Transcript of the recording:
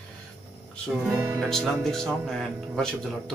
So let's learn this song and worship the Lord.